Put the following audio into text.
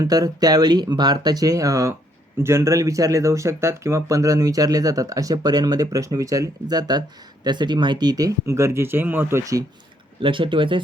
नंतर त्यावेळी भारताचे जनरल विचारले जाऊ शकतात किंवा पंतप्रधान विचारले जातात, अशा पर्यायांमध्ये प्रश्न विचारले जातात. त्यासाठी माहिती इथे गरजेची आहे, महत्त्वाची, लक्षात ठेवायचं आहे.